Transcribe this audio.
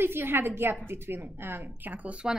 If you had a gap between calculus 1